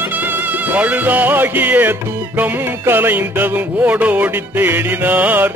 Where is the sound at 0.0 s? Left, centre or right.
Right.